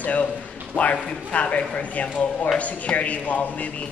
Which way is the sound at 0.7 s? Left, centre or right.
Left.